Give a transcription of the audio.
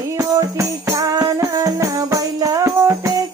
होती छान न बैल होते.